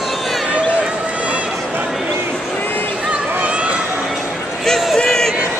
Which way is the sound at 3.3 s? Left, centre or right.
Right.